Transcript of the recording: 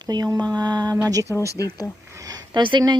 Ko yung mga magic rose dito. Tapos tingnan.